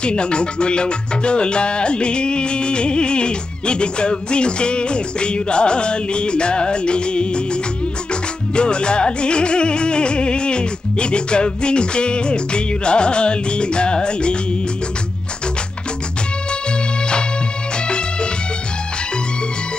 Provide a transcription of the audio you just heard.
ముగ్గులం జోలాలి, ఇది కవ్వించే ప్రియురాలి లాలి. జోలాలి, ఇది కవ్వించే ప్రియురాలి లాలి.